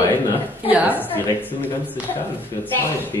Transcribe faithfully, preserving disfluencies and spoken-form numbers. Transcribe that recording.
Ne? Ja. Das ist direkt so eine ganze Schale für zwei.